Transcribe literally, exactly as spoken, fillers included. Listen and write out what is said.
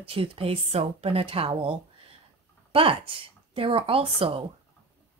Toothpaste, soap, and a towel. But there were also